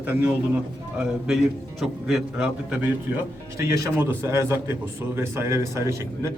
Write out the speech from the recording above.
Ne olduğunu çok rahatlıkla belirtiyor. İşte yaşam odası, erzak deposu vesaire vesaire şeklinde.